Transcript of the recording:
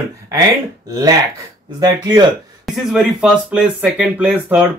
And lakh. Is that clear? This is very first place, second place, third.